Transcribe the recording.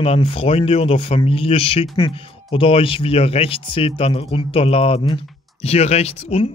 An Freunde oder Familie schicken oder euch, wie ihr rechts seht, dann runterladen. Hier rechts unten